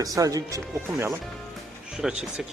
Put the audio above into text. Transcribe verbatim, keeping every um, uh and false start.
Sadece okumayalım. Şuraya çeksek.